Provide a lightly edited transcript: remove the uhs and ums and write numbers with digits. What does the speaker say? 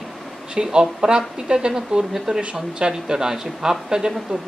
সেই অপ্রাপ্তিটা যেন তোর ভেতরে সঞ্চারিত নয়, সেই ভাবটা যেন তোর।